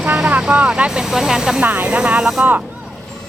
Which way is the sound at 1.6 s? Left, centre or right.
Right.